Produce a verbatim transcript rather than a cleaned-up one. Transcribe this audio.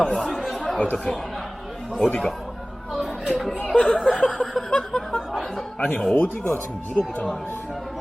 어떻게? 어디가? 아니, 어디가 지금 물어보잖아.